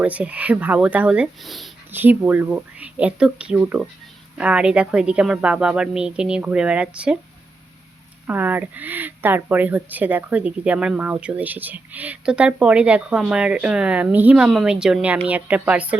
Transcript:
করেছে, ভাবো তাহলে কি বলবো, এত কিউট ও। আর এই দেখো এদিকে আমার বাবা আবার মেয়েকে নিয়ে ঘুরে বেড়াচ্ছে। আর তারপরে হচ্ছে দেখো এদিকে দিয়ে আমার মাও চলে এসেছে। তো তারপরে দেখো আমার মিহি মামামের জন্যে আমি একটা পার্সেল।